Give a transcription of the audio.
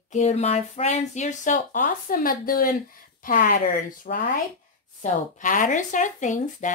Good, my friends, you're so awesome at doing patterns, right? So patterns are things that